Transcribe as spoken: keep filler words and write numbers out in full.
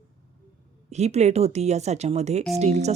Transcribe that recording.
ही plate होती या साच्यामध्ये स्टीलचा.